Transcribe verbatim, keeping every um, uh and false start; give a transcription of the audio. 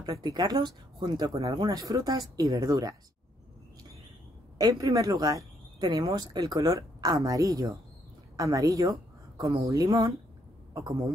Practicarlos junto con algunas frutas y verduras. En primer lugar, tenemos el color amarillo. Amarillo como un limón o como un